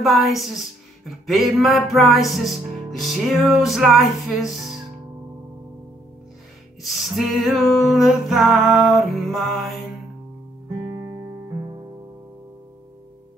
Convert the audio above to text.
Vices and paid my prices. This hero's life is, it's still a thought of mine.